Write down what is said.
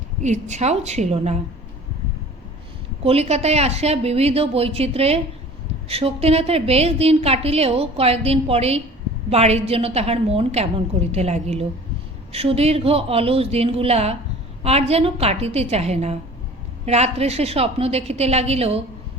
ইচ্ছাও ছিল না। কলিকাতায় আসিয়া বিবিধ বৈচিত্র্যে শক্তিনাথের বেশ দিন কাটিলেও কয়েকদিন পরেই বাড়ির জন্য তাহার মন কেমন করিতে লাগিল। সুদীর্ঘ অলস দিনগুলা আর যেন কাটিতে চাহে না। রাত্রে সে স্বপ্ন দেখিতে লাগিল।